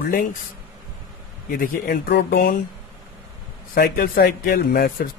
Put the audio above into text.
Links, ये देखिए intro tone, cycle cycle, message.